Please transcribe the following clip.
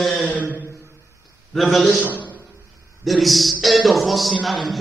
Revelation, there is end of all sinner in